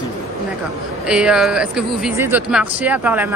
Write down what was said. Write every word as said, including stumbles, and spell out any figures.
D'accord. Et euh, est-ce que vous visez d'autres marchés à part la